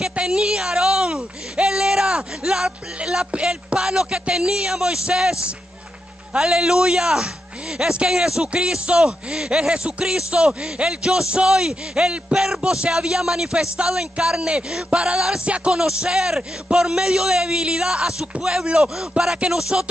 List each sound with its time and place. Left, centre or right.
0.1 s a woman's voice: centre